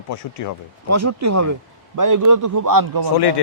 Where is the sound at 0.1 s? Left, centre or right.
Left.